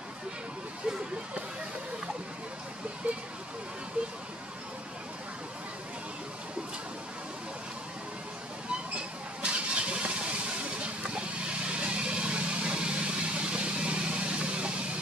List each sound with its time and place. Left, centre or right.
8.9 s vehicle: right